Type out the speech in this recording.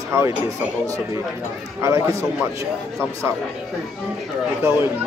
How it is supposed to be. I like it so much. Thumbs up. 各位。